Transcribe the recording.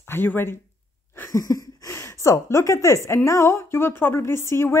Are you ready? So look at this. And now you will probably see where